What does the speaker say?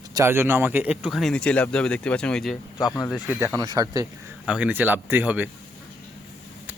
যার জন্য আমাকে একটুখানি নিচে নামতে হবে। দেখতে পাচ্ছেন ওই যে, তো আপনাদেরকে দেখানোর স্বার্থে আমাকে নিচে নামতেই হবে।